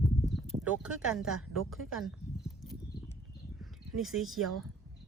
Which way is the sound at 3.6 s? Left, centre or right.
Centre.